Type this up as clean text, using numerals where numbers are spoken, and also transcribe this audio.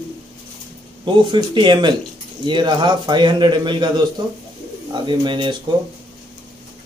250 ml, ये रहा 500 ml का दोस्तों। अभी मैंने इसको।